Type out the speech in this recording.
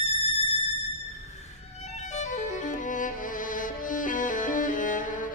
(no speech)